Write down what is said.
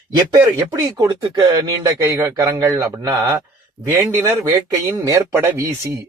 எப்படி கொடுத்து நீண்ட கரங்கள் அப்படின்னா, வேண்டினர் வேட்கையின் மேற்பட வீசி.